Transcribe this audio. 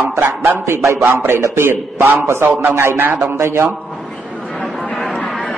អង្គត្រាស់ដឹង ទី3 ព្រះអង្គបរិនិព្វាន។ ព្រះអង្គប្រសូតនៅថ្ងៃណាដងទេញោម?